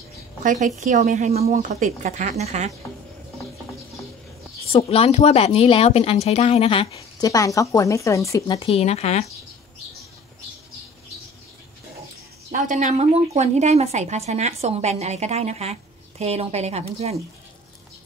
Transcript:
ค่อยๆเคี่ยวไม่ให้มะม่วงเขาติดกระทะนะคะ สุกร้อนทั่วแบบนี้แล้วเป็นอันใช้ได้นะคะ เจ๊ปานก็กวนไม่เกิน10 นาทีนะคะ เราจะนำมะม่วงกวนที่ได้มาใส่ภาชนะทรงแบนอะไรก็ได้นะคะ เทลงไปเลยค่ะเพื่อนๆ